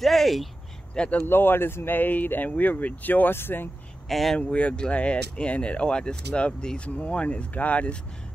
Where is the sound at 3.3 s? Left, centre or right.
Left.